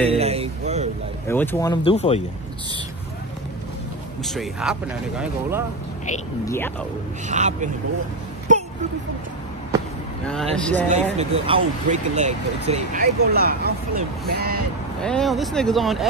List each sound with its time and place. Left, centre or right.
0.1 s a sound: centre
1.2 s speech: centre
4.2 s speech: centre
7.2 s speech: right
8.5 s a sound: right
10.5 s speech: centre
10.9 s speech: centre
15.0 s speech: centre